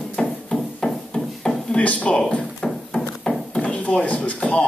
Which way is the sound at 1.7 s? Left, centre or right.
Left.